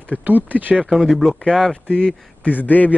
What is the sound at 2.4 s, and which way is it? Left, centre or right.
Speech, left.